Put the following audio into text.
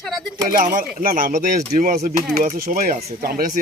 তাহলে আমার না না, আমাদের এসডিও আছে, বিডিও আছে, সবাই আছে, তো আমরা কাছে।